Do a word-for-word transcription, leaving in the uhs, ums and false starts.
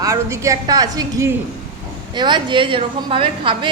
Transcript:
আর ওদিকে একটা আছে ঘি। এবার যে যেরকমভাবে খাবে।